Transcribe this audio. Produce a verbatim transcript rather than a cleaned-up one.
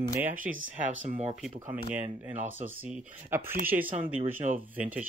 May actually have some more people coming in and also see, appreciate some of the original vintage.